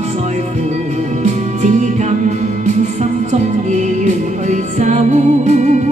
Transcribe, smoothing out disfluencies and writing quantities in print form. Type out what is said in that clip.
在乎，只更心中意願去走。